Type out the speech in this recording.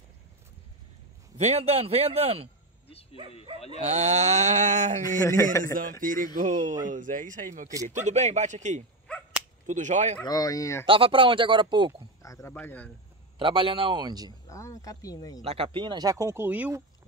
Vem andando, vem andando. Desfile, olha. Ah, meninos, são perigosos. É isso aí, meu querido. Tudo bem? Bate aqui. Tudo jóia? Joinha. Tava pra onde agora há pouco? Tava trabalhando. Trabalhando aonde? Lá na Capina ainda. Na Capina? Já concluiu?